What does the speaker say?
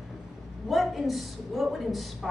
What would inspire